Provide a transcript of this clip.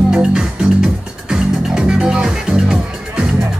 (no speech)